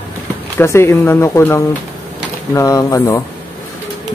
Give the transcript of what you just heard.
Kasi inano ko ng ano.